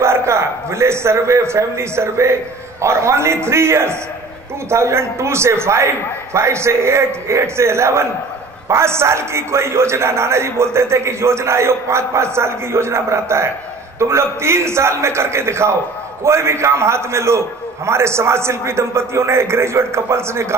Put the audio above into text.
परिवार का village survey, family survey और ओनली 3 इयर्स, 2002 से 5, 5 से 8, 8 से 11, 5 साल की कोई योजना। नाना जी बोलते थे कि योजना आयोग 5-5 साल की योजना बनाता है, तुम लोग 3 साल में करके दिखाओ, कोई भी काम हाथ में लो। हमारे समाज शिल्पी दंपतियों ने, ग्रेजुएट कपल्स ने।